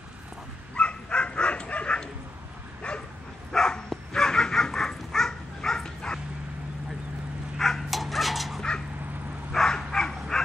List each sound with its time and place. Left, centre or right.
0.7 s dog: left
2.8 s bow-wow: left
3.5 s dog: centre
7.5 s dog: centre
9.5 s bow-wow: centre